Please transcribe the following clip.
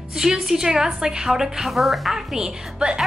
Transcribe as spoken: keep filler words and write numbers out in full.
So she was teaching us like how to cover acne, but